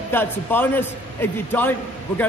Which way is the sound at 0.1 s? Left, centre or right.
Centre.